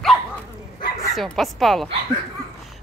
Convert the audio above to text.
Все, поспала.